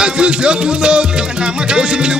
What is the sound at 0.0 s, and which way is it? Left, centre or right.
Music, right.